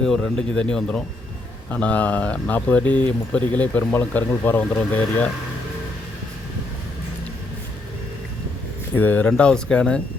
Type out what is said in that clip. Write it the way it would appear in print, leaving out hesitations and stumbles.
ஒரு 2 இன்ச்சு தண்ணி வந்துடும். ஆனால் 40 அடி 30 அடிகளே பெரும்பாலும் கருங்கல் பாறை வந்துடும் இந்த ஏரியா. இது ரெண்டாவது ஸ்கேனு.